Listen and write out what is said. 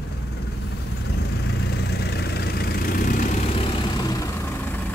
(no speech)